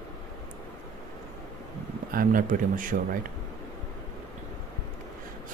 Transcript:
I'm not pretty much sure, right?